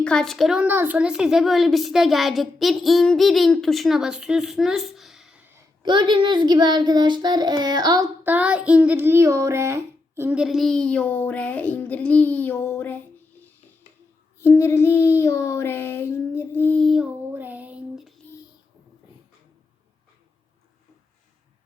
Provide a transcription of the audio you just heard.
Birkaç kere, ondan sonra size böyle bir site gelecektir. İndirin tuşuna basıyorsunuz. Gördüğünüz gibi arkadaşlar altta indiriliyor, indiriliyor, indiriliyor, indiriliyor, indiriliyor, indiriliyor.